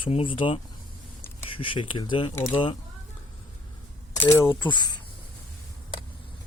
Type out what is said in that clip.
Sumuz da şu şekilde. O da E30.